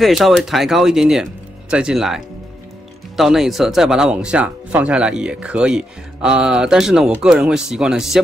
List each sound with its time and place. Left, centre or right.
0.0 s speech: centre